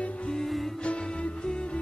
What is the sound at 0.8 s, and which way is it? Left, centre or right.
Music, left.